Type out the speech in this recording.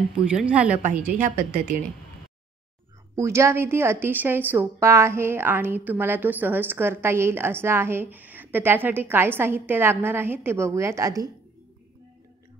पूजन झालं पाहिजे ह्या पद्धतीने. पूजाविधी अतिशय सोपा आहे आणि तुम्हाला तो सहज करता येईल असा आहे. तर त्यासाठी काय साहित्य लागणार आहे ते बघूयात आधी.